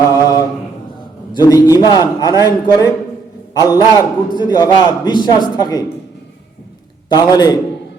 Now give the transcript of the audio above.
যদি ঈমান আনয়ন করে, আল্লাহর প্রতি যদি অগাধ বিশ্বাস থাকে, তাহলে।